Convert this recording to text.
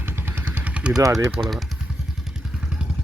இதுவும் அதே போல் தான்.